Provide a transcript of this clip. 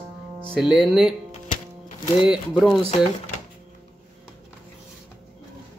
Selene de bronce.